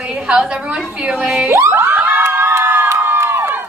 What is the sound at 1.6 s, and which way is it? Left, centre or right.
Crowd, right.